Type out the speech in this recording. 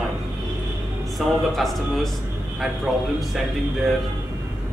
Some of the customers had problems sending their